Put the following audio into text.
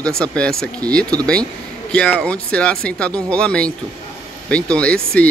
Dessa peça aqui, tudo bem? Que é onde será assentado um rolamento. Bem, então esse